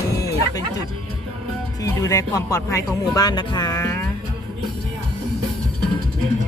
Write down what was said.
นี่เป็นจุด ที่ดูแลความปลอดภัยของหมู่บ้านนะคะ